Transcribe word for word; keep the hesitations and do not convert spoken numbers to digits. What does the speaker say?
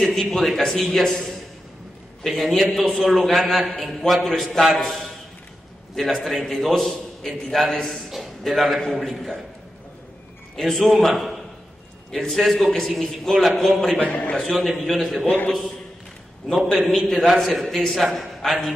Tipo de casillas, Peña Nieto solo gana en cuatro estados de las treinta y dos entidades de la República. En suma, el sesgo que significó la compra y manipulación de millones de votos no permite dar certeza a ningún